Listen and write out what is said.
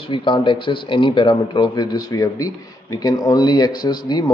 We can't access any parameter of this VFD. We can only access the